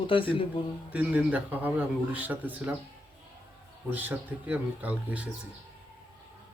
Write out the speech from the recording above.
কোথায় ছিলে বলুন? 3 দিন দেখা হবে। আমি উড়িষ্যাতে ছিলাম, উড়িষ্যার থেকে আমি কালকে এসেছি।